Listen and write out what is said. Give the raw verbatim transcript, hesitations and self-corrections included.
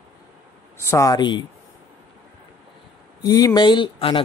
Sorry. Email అనగా.